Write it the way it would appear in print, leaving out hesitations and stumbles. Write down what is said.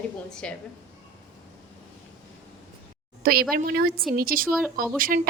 পৌঁছে যাবে। তো এবার মনে হচ্ছে নিচে শোয়ার অবসানটা।